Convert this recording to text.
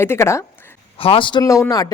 అయితే ఇక్కడ హాస్టల్లో ఉన్న.